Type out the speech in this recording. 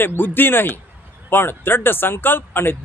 બુદ્ધિ નહીં, પણ દ્રઢ સંકલ્પ અને.